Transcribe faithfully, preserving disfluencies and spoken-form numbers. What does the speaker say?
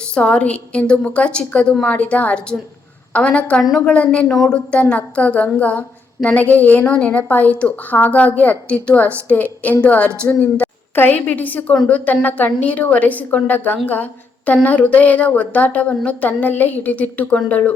ಸಾರಿ ಎಂದು ಮುಖ ಚಿಕ್ಕದು ಮಾಡಿದ ಅರ್ಜುನ್. ಅವನ ಕಣ್ಣುಗಳನ್ನೇ ನೋಡುತ್ತ ನಕ್ಕ ಗಂಗಾ, ನನಗೆ ಏನೋ ನೆನಪಾಯಿತು ಹಾಗಾಗಿ ಅತ್ತಿದ್ದು ಅಷ್ಟೇ ಎಂದು ಅರ್ಜುನ್ನಿಂದ ಕೈ ಬಿಡಿಸಿಕೊಂಡು ತನ್ನ ಕಣ್ಣೀರು ಒರೆಸಿಕೊಂಡ ಗಂಗಾ ತನ್ನ ಹೃದಯದ ಒದ್ದಾಟವನ್ನು ತನ್ನಲ್ಲೇ ಹಿಡಿದಿಟ್ಟುಕೊಂಡಳು.